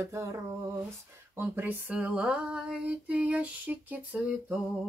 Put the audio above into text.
Роз. Он присылает ящики цветов.